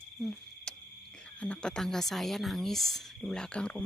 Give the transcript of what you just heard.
Anak tetangga saya nangis di belakang rumah.